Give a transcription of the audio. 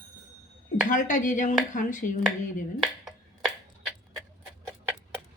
ঝালটা যে যেমন খান সেই অনুযায়ী দেবেন।